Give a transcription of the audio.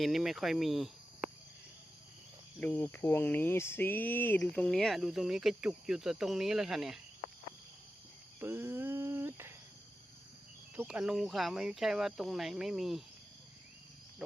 นี่ไม่ค่อยมี ดูพวงนี้สิดูตรงเนี้ย ดูตรงนี้ก็จุกอยู่แต่ตรงนี้เลยค่ะเนี่ย ปื๊ด ทุกอนูค่ะ ไม่ใช่ว่าตรงไหนไม่มี